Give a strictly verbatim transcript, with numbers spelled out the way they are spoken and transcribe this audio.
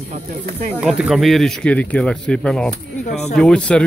Katika, miért is kéri kérlek szépen a gyógyszerű.